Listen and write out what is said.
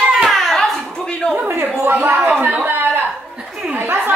Tubino.